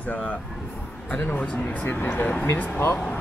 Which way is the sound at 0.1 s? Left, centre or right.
Left.